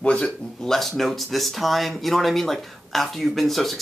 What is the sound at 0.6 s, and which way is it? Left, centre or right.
Speech, centre.